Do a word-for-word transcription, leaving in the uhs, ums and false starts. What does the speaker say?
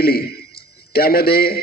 दिली. त्यामध्ये.